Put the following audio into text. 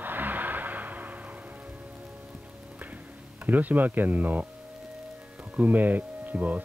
広島県の匿名希望。